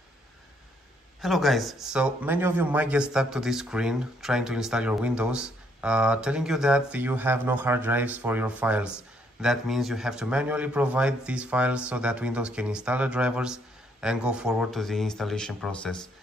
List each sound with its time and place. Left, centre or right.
1.2 s speech: centre